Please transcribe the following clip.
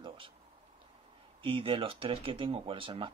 2. Y de los tres que tengo, ¿cuál es el más